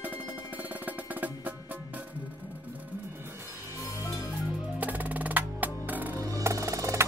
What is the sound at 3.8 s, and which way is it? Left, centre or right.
Music, left.